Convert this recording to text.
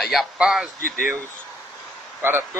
E a paz de Deus para todos.